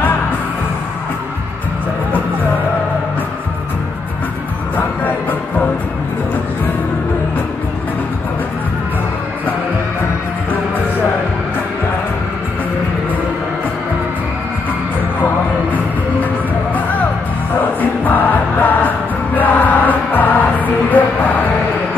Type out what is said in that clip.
ใจของเธอ รักใครบางคน ที่ผ่านมาน้ำตาเสียไป